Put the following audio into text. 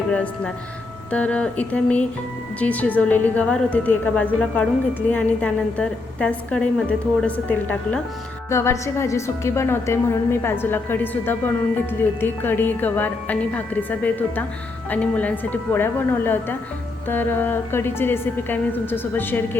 वेगळं असणार. तर इथे मी जी शिजवलेली गवार होती ती एका बाजूला काढून घेतली आणि त्यानंतर त्याच कढईमध्ये थोडंसं तेल टाकलं. गवारची भाजी सुकी बनवते म्हणून मी बाजूला कढीसुद्धा बनवून घेतली होती. कढी, गवार आणि भाकरीचा बेत होता आणि मुलांसाठी पोळ्या बनवल्या होत्या. तर कढीची रेसिपी काय मी तुमच्यासोबत शेअर केली.